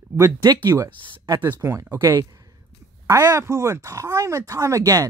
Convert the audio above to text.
Ridiculous at this point, okay? I have proven time and time again.